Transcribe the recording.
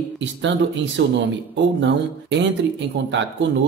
estando em seu nome ou não, entre em contato conosco.